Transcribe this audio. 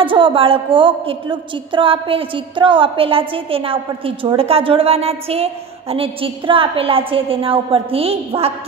જો બાળકો, કેટલુંક ચિત્રો આપેલા છે, તેના ઉપરથી જોડકા જોડવાના છે અને ચિત્ર આપેલા છે તેના ઉપરથી વાક્ય.